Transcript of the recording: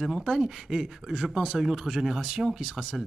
Montagnes. Et je pense à une autre génération qui sera celle